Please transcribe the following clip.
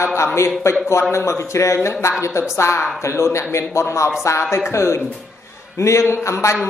អាមាសពេជ្រគាត់នឹងមកកជ្រែងនឹងដាក់យកទៅផ្សារ គីឡូអ្នកមានបុណ្យមកផ្សារទៅឃើញនាងអំបញ្ញ។